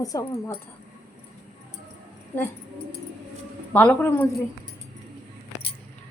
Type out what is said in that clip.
আমার মাথা নে, ভালো করে মুছবি।